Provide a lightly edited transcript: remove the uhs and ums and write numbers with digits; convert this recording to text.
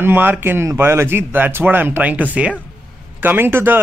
Mark in biology. That's what I'm trying to say. Coming to the